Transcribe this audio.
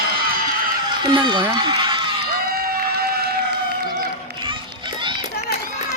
끝난 거야?